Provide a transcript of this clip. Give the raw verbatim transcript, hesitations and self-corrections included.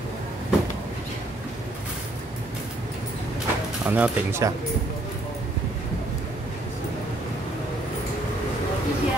好，那要等一下。